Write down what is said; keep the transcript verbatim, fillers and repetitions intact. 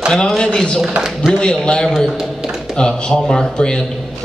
My mom had these really elaborate uh, Hallmark brand.